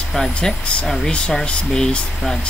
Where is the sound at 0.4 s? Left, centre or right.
Left.